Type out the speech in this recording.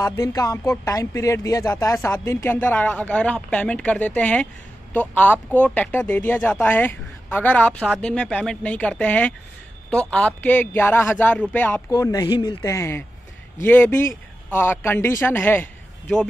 7 दिन का आपको टाइम पीरियड दिया जाता है। 7 दिन के अंदर अगर आप पेमेंट कर देते हैं तो आपको ट्रैक्टर दे दिया जाता है। अगर आप 7 दिन में पेमेंट नहीं करते हैं तो आपके 11,000 रुपये आपको नहीं मिलते हैं। ये भी कंडीशन है। जो।